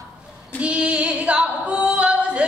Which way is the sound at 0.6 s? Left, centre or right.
Right.